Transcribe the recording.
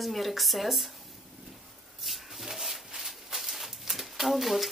Размер XS. Колготки.